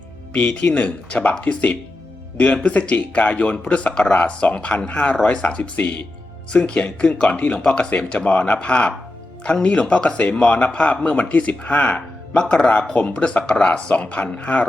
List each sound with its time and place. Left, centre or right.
0.3 s speech: left
9.9 s speech: left